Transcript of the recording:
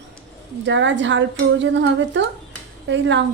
যারা ঝাল প্রয়োজন হবে তো এই লঙ্কা।